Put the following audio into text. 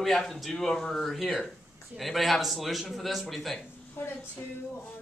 Do we have to do over here? Anybody have a solution for this? What do you think? Put a 2 on.